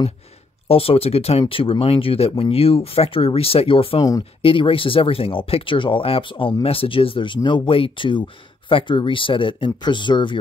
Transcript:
Also, it's a good time to remind you that when you factory reset your phone, it erases everything, all pictures, all apps, all messages. There's no way to factory reset it and preserve your